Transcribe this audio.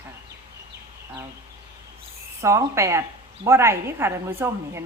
ค่ะ28บ่ได้ที่ค่ะท่านผู้ชมนี่เห็น